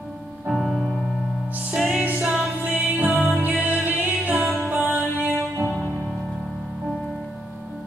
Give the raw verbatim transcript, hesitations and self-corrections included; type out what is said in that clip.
Say something, I'm giving up on you.